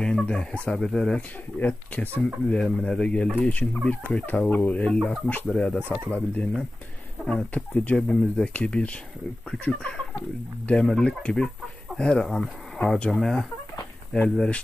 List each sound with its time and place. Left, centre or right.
0.0 s speech: centre
1.6 s speech: centre
10.7 s speech: centre